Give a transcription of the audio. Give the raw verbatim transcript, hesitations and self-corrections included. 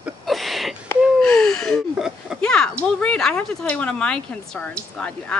Yeah, well, Reed, I have to tell you one of my concerns. Glad you asked.